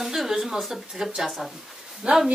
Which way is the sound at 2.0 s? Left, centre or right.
Right.